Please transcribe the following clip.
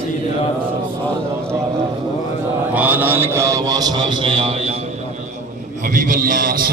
وعلى آلك وأصحابك يا حبيب الله.